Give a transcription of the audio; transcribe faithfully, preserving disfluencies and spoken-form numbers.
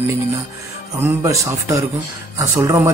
பண்ணிங்கன்னா ரொம்ப சாஃப்டாக இருக்கும். நான் சொல்கிற மாதிரி.